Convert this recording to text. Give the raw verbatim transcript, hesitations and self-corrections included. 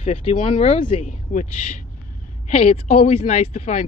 fifty-one Rosie, which, hey, it's always nice to find.